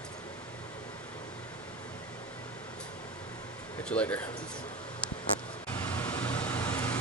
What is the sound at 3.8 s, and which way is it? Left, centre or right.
Speech, centre.